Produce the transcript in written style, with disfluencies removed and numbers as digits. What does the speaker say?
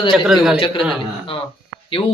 ಚಕ್ರದ ಗಾಲಿ. ಚಕ್ರದಲ್ಲಿ. ಇವು.